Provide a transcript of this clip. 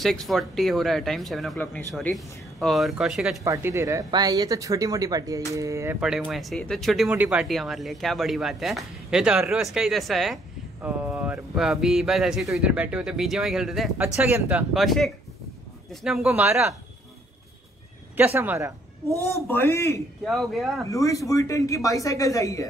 6:40 हो रहा है टाइम, 7 o'clock नहीं सॉरी। और कौशिक आज पार्टी दे रहा है। ये तो छोटी मोटी पार्टी है, ये पड़े हुए हैं ऐसे ही, तो छोटी मोटी पार्टी हमारे लिए, क्या बड़ी बात है, ये तो हर रोज़ का ही जैसा है। और अभी बस ऐसे ही तो इधर बैठे हुए थे, बीजीएमआई खेल रहे थे। अच्छा गेम था कौशिक, जिसने हमको मारा, कैसा मारा? ओ भाई क्या हो गया? लुइस वुइटन की बाईसाइकिल आई है।